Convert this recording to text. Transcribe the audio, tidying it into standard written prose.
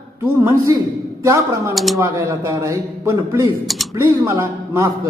तू म्हणशील त्याप्रमाणे मी वागायला तयार आहे, पण प्लीज प्लीज मला माफ कर.